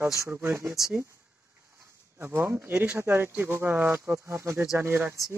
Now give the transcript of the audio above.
কাজ শুরু করে দিয়েছি। এবং এরই সাথে আরেকটি কথা আপনাদের জানিয়ে রাখছি।